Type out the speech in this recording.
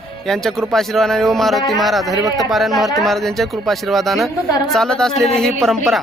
यांच्या कृपाआशीर्वादाने व मारुती महाराज, हरिभक्त पारायण मारुती महाराज यांच्या कृपाआशीर्वादानं चालत असलेली ही परंपरा.